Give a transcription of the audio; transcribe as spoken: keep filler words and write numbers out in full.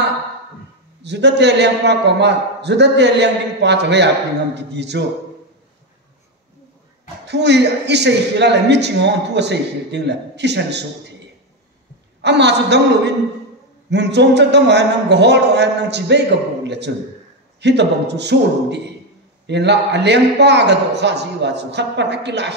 Juda te liang pa ko ma Juda te liang ding pa cho ya pingam ki ti chu thu i sei khila le mi chingong thu sei khil ting le thi san su the ama chu dang lo in mun chom cha dang ha nang go hol ha nang chi be ga bu le chun hi ta bang chu su lu di hin la aleng pa ga do kha ji wa chu khat pan akila.